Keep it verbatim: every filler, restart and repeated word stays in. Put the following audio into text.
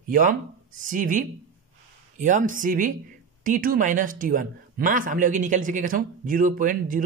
M CV M CV T two minus T one mass हामीले अघि निकालिसकेका छौँ zero point zero.